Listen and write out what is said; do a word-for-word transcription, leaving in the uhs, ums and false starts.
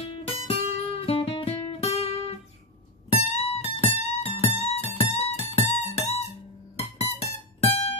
(no speech)